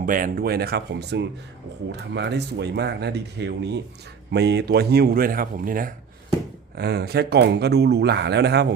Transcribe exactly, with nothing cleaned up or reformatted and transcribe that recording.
แบรนด์ด้วยนะครับผมซึ่งโอ้โหทำมาได้สวยมากนะ detail นี้มีตัวหิ้วด้วยนะครับผมนี่นะ เออแค่กล่องก็ดูหรูหราแล้วนะครับผม